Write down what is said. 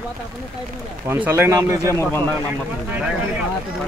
पंसले का नाम लीजिए, मुरबंदा का नाम मत लीजिए।